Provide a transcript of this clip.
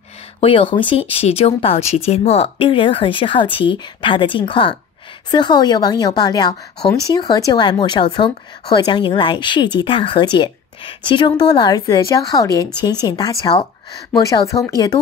唯有红星始终保持缄默，令人很是好奇他的近况。随后有网友爆料，红星和旧爱莫少聪或将迎来世纪大和解，其中多了儿子张浩廉牵线搭桥，莫少聪也多。